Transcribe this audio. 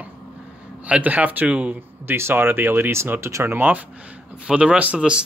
I'd have to desolder the LEDs not to turn them off. For the rest of the